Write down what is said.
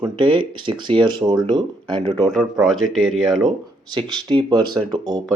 ఉంటే 6 years old and total project ఏరియాలో 60% open.